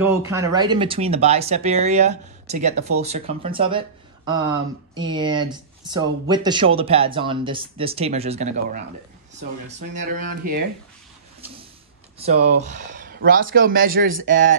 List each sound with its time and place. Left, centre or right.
0.0 s speech: centre
12.6 s speech: right